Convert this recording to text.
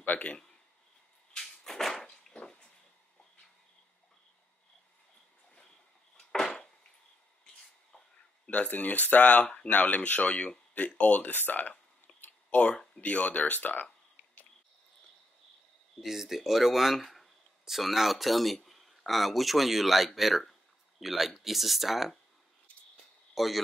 Back in. That's the new style. Now let me show you the old style or the other style. This is the other one. So now tell me which one you like better. You like this style or you